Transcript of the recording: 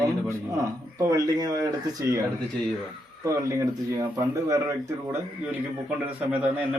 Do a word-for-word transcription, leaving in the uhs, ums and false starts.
ആ, ഇപ്പൊ വെൽഡിങ് എടുത്ത് ചെയ്യുകയാണ്. എടുത്ത് ചെയ്യുക. ഇപ്പൊ വെൽഡിങ് എടുത്ത് ചെയ്യുക. പണ്ട് വേറെ വ്യക്തിയുടെ കൂടെ ജോലിക്ക് പോയിക്കൊണ്ടിരുന്ന സമയത്താണ് എന്നെ.